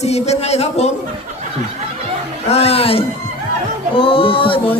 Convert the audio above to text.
4 เป็นไงครับผม โอ้ย บ่